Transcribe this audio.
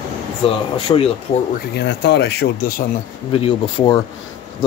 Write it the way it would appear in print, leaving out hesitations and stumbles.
I'll show you the port work again. I thought I showed this on the video before.